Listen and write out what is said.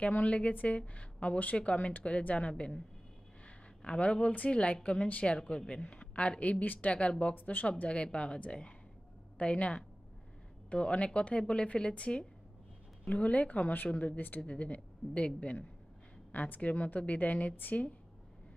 কেমন লেগেছে অবশ্যই কমেন্ট করে জানাবেন। আবারও বলছি, like comment share করবেন। আর এই 20 টাকার বক্স তো সব জায়গায় পাওয়া যায়, তাই না? তো অনেক কথাই বলে ফেলেছি, ভুল হলে ক্ষমা সুন্দর দৃষ্টিতে দেখবেন। আজকের মতো বিদায় নিচ্ছি।